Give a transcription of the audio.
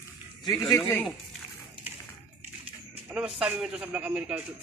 Sige, sige, sige. Ano masasabi mo ito sa Black Americano?